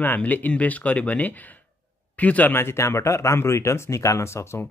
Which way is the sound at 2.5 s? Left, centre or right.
Left.